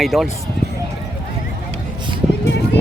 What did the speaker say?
Idols.